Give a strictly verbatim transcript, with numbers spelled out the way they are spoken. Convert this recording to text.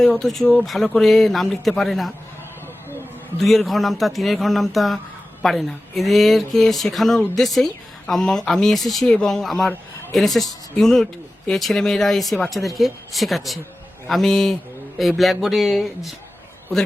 অথচ ভালো করে নাম লিখতে পারে না, দুইয়ের ঘর নামতা, তিনের ঘর নামতা পারে না। এদেরকে শেখানোর উদ্দেশ্যেই আম- আমি এসেছি এবং আমার এনএসএস ইউনিট এ ছেলেমেয়েরা এসে বাচ্চাদেরকে শেখাচ্ছে। আমি এই ব্ল্যাকবোর্ডে ওদের।